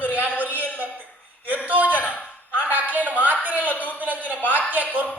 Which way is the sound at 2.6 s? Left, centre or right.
Right.